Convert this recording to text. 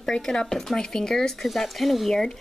Break it up with my fingers because that's kind of weird.